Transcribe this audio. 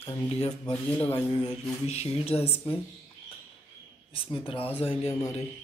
MDF बरियाँ लगाई हुई हैं, UV sheets है इसमें दराज आएंगे हमारे।